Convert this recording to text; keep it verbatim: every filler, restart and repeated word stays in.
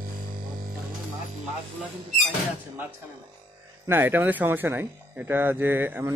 মাছগুলো কিন্তু সাইডে আছে, মাঝখানে না। না, এটা আমাদের সমস্যা নাই। এটা যে এমন।